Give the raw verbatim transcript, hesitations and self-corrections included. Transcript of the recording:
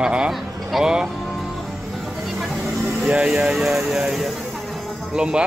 Ah, oh. Ya ya ya ya ya. Lomba.